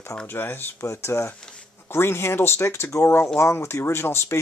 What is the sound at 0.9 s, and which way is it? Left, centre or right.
Speech, left.